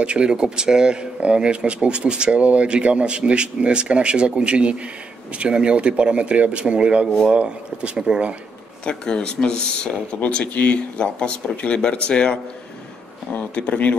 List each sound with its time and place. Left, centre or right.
0.0 s speech: centre
8.8 s speech: centre
10.4 s speech: left